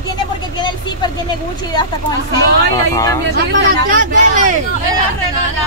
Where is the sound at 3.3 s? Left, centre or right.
Right.